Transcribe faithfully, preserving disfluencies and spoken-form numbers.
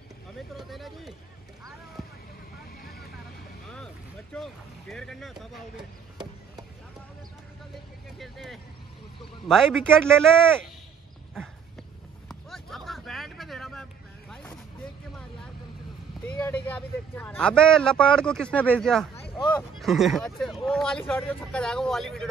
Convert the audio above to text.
अमित रौतेला जी। हाँ बच्चों शेयर करना, सब आओगे। भाई विकेट ले ले। बैट पे दे रहा मैं भाई, देख के मार यार कम से कम। ठीक है ठीक है, अभी देख के मार। अबे लपाड़ को किसने भेज दिया? ओ अच्छा, वो वाली शॉट जो छक्का जाएगा वो वाली वीडियो।